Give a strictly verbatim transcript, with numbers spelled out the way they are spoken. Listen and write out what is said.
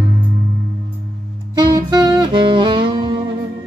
(no speech)